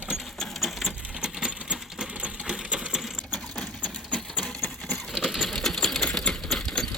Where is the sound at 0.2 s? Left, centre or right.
Centre.